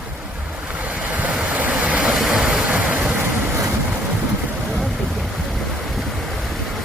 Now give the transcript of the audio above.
(no speech)